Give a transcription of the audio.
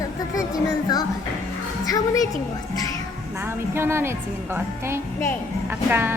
따뜻해지면서 차분해진 것 같아요. 마음이 편안해지는 것 같아? 네. 아까.